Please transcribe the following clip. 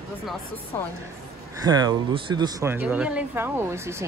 Dos nossos sonhos. É, o lustre dos sonhos, galera. Eu ia levar hoje, gente.